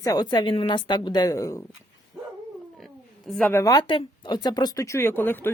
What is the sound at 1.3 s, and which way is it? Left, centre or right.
Speech, left.